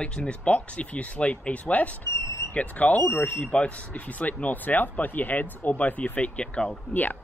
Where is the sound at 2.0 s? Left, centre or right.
Left.